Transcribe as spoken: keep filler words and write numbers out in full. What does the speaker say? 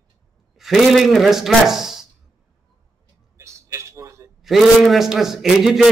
Feeling restless. Yes, yes, Guruji. Feeling restless, agitated.